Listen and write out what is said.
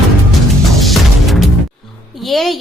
ஏழை.